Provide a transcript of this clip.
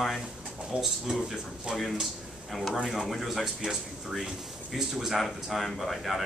A whole slew of different plugins, and we're running on Windows XP SP3. Vista was out at the time, but I doubt